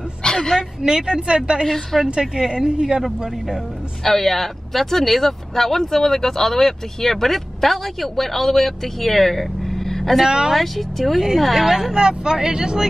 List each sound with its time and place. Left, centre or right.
0.2 s speech: centre
0.8 s a woman's voice: centre
1.7 s speech: centre
2.0 s a woman's voice: centre
4.0 s speech: centre
10.2 s speech: centre
10.5 s speech: centre
11.9 s speech: centre